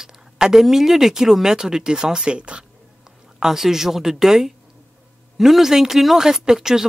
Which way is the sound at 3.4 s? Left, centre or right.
Centre.